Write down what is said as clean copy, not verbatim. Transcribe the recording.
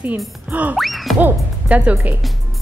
Oh, that's okay.